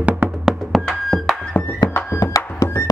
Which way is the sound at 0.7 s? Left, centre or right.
Centre.